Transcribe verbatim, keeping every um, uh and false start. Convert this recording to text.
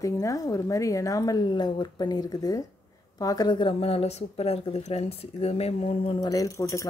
பார்த்திங்கன்னா ஒரு மாதிரி எனாமலில் ஒர்க் பண்ணியிருக்குது. பார்க்குறதுக்கு ரொம்ப நல்லா சூப்பராக இருக்குது ஃப்ரெண்ட்ஸ். இதுவுமே மூணு மூணு வளையல் போட்டுக்கலாம்.